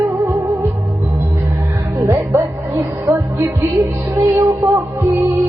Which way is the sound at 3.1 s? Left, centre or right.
Right.